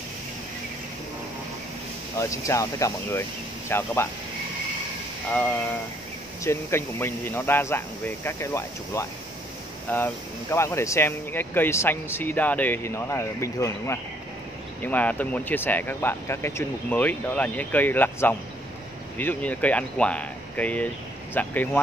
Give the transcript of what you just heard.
Xin chào tất cả mọi người, chào các bạn. Trên kênh của mình thì nó đa dạng về các cái loại chủng loại. Các bạn có thể xem những cái cây xanh sida đề thì nó là bình thường đúng không ạ? Nhưng mà tôi muốn chia sẻ các bạn các cái chuyên mục mới, đó là những cái cây lạc dòng. Ví dụ như cây ăn quả, cây dạng cây hoa.